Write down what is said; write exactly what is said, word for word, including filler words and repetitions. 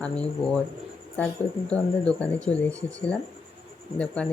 আমি, বর। তারপরে কিন্তু আমরা দোকানে চলে এসেছিলাম। দোকানে।